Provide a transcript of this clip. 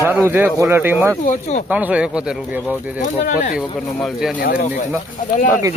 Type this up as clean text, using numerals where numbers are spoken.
સારું છે ક્વોલિટીમાં, 371 રૂપિયા ભાવ થયો છે. પત્તી વગરનો માલ છે એની અંદર મિક્સમાં. બાકી.